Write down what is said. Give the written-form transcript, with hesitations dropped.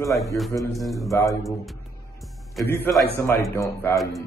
Feel like your feelings isn't valuable, if you feel like somebody don't value